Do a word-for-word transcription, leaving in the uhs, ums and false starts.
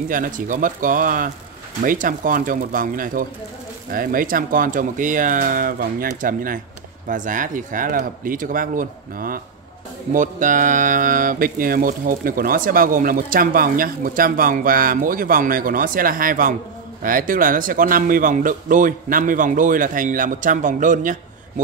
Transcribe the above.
Ra nó chỉ có mất có mấy trăm con cho một vòng như này thôi. Đấy, mấy trăm con cho một cái vòng nhang trầm như này. Và giá thì khá là hợp lý cho các bác luôn. Đó. Một uh, bịch, một hộp này của nó sẽ bao gồm là một trăm vòng nhá, một trăm vòng, và mỗi cái vòng này của nó sẽ là hai vòng. Đấy, tức là nó sẽ có năm mươi vòng đôi, năm mươi vòng đôi là thành là một trăm vòng đơn nhá.